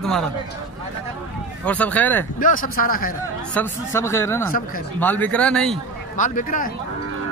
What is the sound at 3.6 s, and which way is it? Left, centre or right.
Speech, centre.